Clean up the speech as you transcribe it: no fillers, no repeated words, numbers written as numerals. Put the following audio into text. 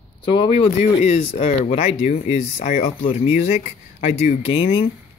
So what we will do is, or what I do is I upload music, I do gaming.